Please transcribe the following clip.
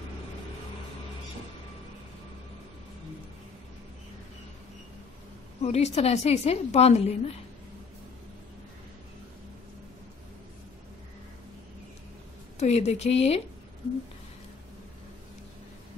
और इस तरह से इसे बांध लेना है। तो ये देखिए, ये।